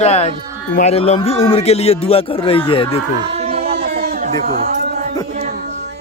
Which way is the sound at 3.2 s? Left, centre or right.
Right.